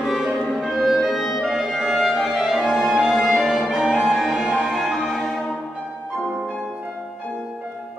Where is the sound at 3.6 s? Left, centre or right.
Centre.